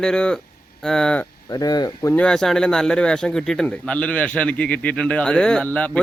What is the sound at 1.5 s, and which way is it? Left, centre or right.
Speech, left.